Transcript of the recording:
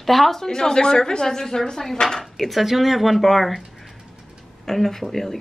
The house ones don't work. Is there service? Is there service on your phone? It says you only have one bar. I don't know if we'll be able to